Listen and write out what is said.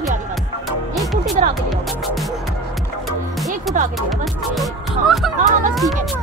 आगे बस, एक फुट इधर आगे ले आओ, एक फुट आगे ले आओ बस। हाँ हाँ बस ठीक है।